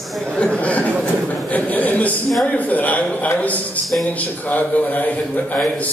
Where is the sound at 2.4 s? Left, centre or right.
Left.